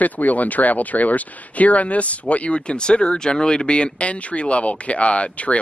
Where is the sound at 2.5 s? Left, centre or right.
Left.